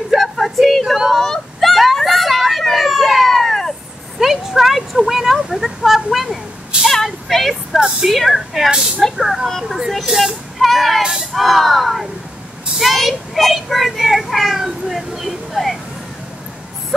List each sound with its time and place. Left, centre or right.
0.1 s a sound: centre
4.2 s a sound: centre
6.7 s vehicle: right
7.2 s speech: centre
9.2 s a child's voice: centre
11.0 s a child's voice: centre